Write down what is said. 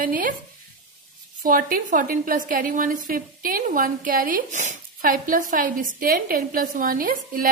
Is 14, 14 plus carry 1 is 15, 1 carry, 5 plus 5 is 10, 10 plus 1 is 11.